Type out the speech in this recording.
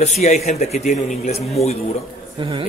Sí hay gente que tiene un inglés muy duro.